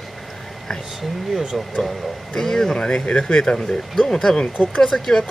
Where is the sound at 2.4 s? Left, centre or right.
Centre.